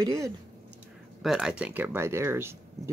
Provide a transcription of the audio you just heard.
Did. But I think everybody there is.